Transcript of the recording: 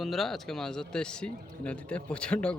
বন্ধুরা, আজকে মাছ ধরতে এসেছি নদীতে, প্রচণ্ড।